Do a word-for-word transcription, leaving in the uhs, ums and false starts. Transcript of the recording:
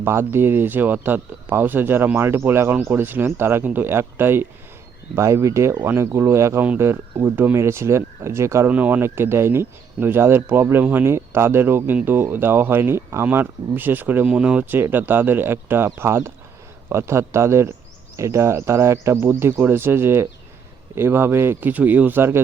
বাদ দিয়ে দিয়েছে। অর্থাৎ পাউসে যারা মাল্টিপল অ্যাকাউন্ট করেছিলেন, তারা কিন্তু একটাই বাইবিটে অনেকগুলো অ্যাকাউন্টের উইথড্র মেরেছিলেন, যে কারণে অনেককে দেয়নি। কিন্তু যাদের প্রবলেম হয়নি তাদেরও কিন্তু দেওয়া হয়নি। আমার বিশেষ করে মনে হচ্ছে এটা তাদের একটা ফাঁদ, অর্থাৎ তাদের এটা তারা একটা বুদ্ধি করেছে যে এভাবে কিছু ইউজারকে।